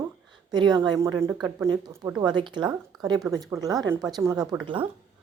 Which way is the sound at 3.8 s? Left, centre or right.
Centre.